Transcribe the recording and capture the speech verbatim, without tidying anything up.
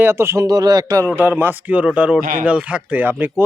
এত সুন্দর একটা রোটার, মাস্কিও রোটার অরিজিনাল থাকতে আপনি।